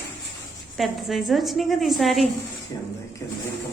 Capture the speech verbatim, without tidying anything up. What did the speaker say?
పెద్ద సైజు వచ్చినాయి కదా ఈసారి. కింద కింద ఇంకా.